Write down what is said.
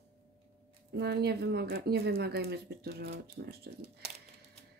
No nie wymagajmy zbyt dużo od mężczyzn.